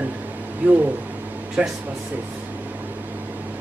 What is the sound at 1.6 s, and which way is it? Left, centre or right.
Speech, right.